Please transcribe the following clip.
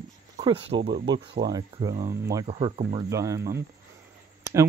crystal that looks like a Herkimer diamond. And